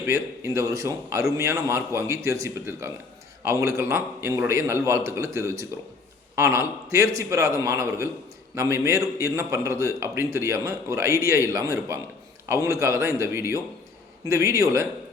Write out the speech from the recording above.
பேர் இந்த வருஷம் அருமையான மார்க் வாங்கி தேர்ச்சி பெற்றிருக்காங்க. அவங்களுக்கெல்லாம் எங்களுடைய நல்வாழ்த்துக்களை தெரிவிச்சுக்கிறோம். ஆனால் தேர்ச்சி பெறாத மாணவர்கள் நம்மை மேலும் என்ன பண்ணுறது அப்படின்னு தெரியாமல் ஒரு ஐடியா இல்லாமல் இருப்பாங்க. அவங்களுக்காக தான் இந்த வீடியோ. இந்த வீடியோவில்